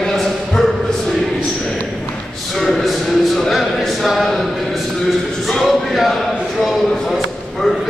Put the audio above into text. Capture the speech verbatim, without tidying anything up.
Us purposely restrain. Services of every style and ministers to stroll beyond control us. Perfect.